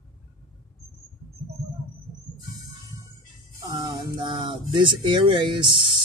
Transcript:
And this area is